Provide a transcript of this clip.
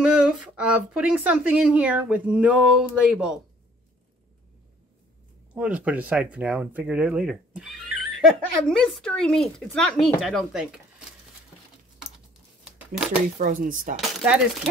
Move of putting something in here with no label. We'll just put it aside for now and figure it out later. Mystery meat. It's not meat, I don't think. Mystery frozen stuff. That is